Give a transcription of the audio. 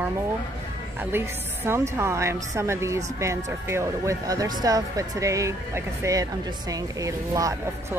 Normal. At least sometimes some of these bins are filled with other stuff, but today, like I said, I'm just seeing a lot of clothes.